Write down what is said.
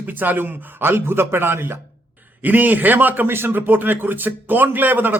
ാലും അത്ഭുതപ്പെടാനില്ല. ഇനി ഹേമ കമ്മീഷൻ റിപ്പോർട്ടിനെ കുറിച്ച് കോൺക്ലേവ്.